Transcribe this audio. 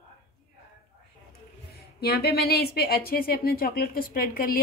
यहाँ पे मैंने इस पे अच्छे से अपने चॉकलेट को स्प्रेड कर लिया।